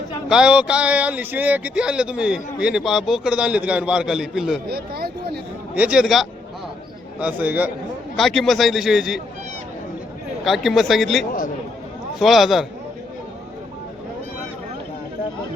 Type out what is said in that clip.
काय हो, काय आणली शिळे? किती आणले तुम्ही? ये बोकड आणलेत काय बारकाली पिल्ल याचे आहेत का? असं आहे का? काय किंमत सांगितली शेळीची? काय किंमत सांगितली? 16,000.